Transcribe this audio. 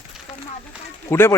कुठे?